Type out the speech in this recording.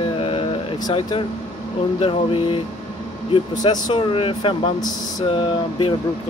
Exciter. Under har vi ljudprocessor, fembands Beaverbrook.